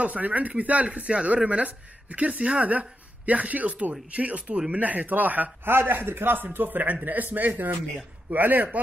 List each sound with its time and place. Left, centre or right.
0.0 s speech: right
4.7 s a man's voice: right
5.7 s a man's voice: right